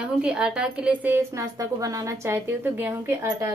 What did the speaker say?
गेहूं के आटा के लिए से इस नाश्ता को बनाना चाहते हो तो गेहूं के आटा।